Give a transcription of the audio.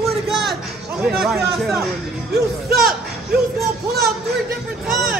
Swear to God, I'm gonna knock your ass out. You suck. You was gonna pull out 3 different times.